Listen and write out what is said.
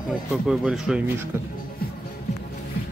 Ох, какой большой мишка.